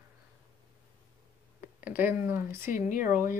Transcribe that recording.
And then I see Nero, he